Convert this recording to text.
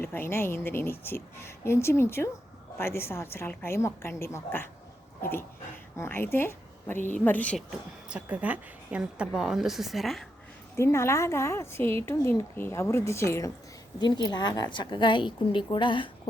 పైన అయింది నేను ఇచ్చి. ఇంచుమించు 10 సంవత్సరాల పై మొక్క అండి మొక్క ఇది. అయితే మరి మర్రి చెట్టు చక్కగా ఎంత బాగుందో చూసారా. దీన్ని అలాగా చేయటం, దీనికి అభివృద్ధి చేయడం, దీనికి ఇలాగా చక్కగా ఈ కుండీ కూడా.